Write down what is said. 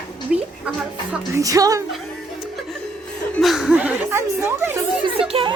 We are fine. Ya.